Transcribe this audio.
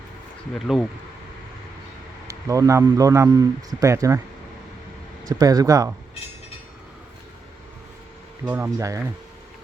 11 ลูก โลนำ18ใช่ไหม18 19โลนำใหญ่นะเนี่ย